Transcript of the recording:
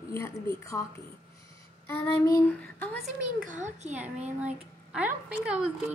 You have to be cocky. And I mean, I wasn't being cocky. I mean, like, I don't think I was being